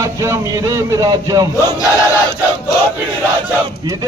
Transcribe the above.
రాజ్యం, ఇదేమి రాజ్యం? ఇదే.